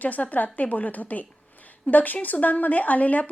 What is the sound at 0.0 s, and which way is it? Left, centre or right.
Speech, left.